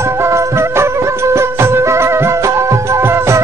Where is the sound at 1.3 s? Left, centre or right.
Right.